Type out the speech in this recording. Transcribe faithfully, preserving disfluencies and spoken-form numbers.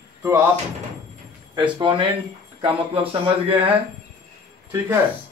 तो आप एक्सपोनेंट का मतलब समझ गए हैं, ठीक है।